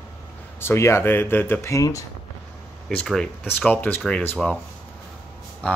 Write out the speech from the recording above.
So yeah, the paint is great. The sculpt is great as well.